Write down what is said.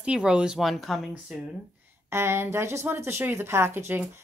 Rose one coming soon. And I just wanted to show you the packaging.